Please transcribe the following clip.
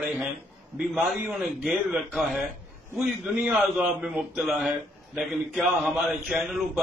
हैं, बीमारियों ने घेर रखा है, पूरी दुनिया अजाब में मुब्तला है, लेकिन क्या हमारे चैनलों पर।